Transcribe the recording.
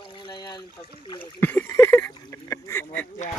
હું લઈને આવીને ફસાઈ ગયો છું. વચ્ચે.